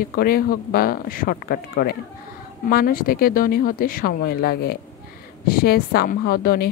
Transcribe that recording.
করে হোক বা শর্টকাট করে। মানুষ থেকে ধনী হতে সময় লাগে, সে সামহাও ধনী।